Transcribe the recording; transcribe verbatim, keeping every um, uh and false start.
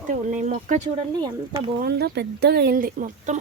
ఉన్నాయి. మొక్క చూడండి ఎంత బాగుందో, పెద్దగా అయింది మొత్తం.